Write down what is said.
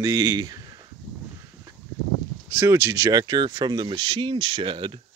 The sewage ejector from the machine shed.